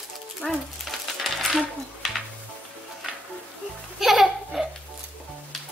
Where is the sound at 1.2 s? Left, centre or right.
Centre.